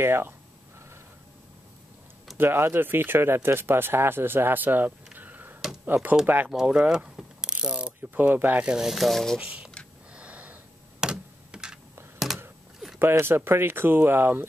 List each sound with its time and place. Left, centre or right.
0.0 s speech: right
2.3 s speech: right
6.5 s mechanisms: centre
8.1 s speech: right
8.6 s speech: centre
9.4 s speech: centre
10.1 s computer keyboard: centre
12.3 s a sound: centre
13.2 s speech: right